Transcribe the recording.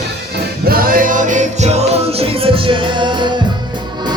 Na jawie wciąż widzę cię.